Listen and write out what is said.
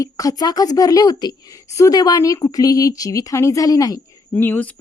खचाखच भरले होते. सुदैवाने कुठलीही जीवितहानी झाली नाही. न्यूज.